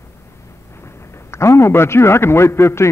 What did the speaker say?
I don't know about you, I can wait 15